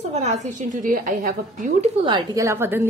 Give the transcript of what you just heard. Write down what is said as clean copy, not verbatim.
Today I have a beautiful article of Adan.